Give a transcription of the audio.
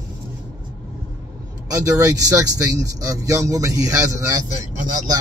Underage sextings of young women he has in that thing on that